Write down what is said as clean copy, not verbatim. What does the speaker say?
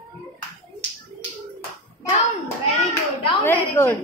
Down. Very good. Down. Very good.